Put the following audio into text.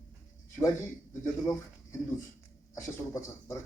Shivaji the general of Hindus अशा स्वरूपाचं बरं.